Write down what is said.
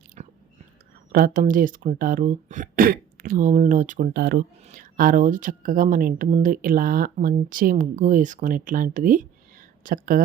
వ్రతం చేసుకుంటారు, నోములు నోచుకుంటారు. ఆ రోజు చక్కగా మన ఇంటి ముందు ఇలా మంచి ముగ్గు వేసుకొని ఇట్లాంటిది చక్కగా.